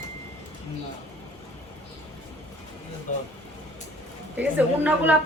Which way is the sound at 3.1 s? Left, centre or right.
Left.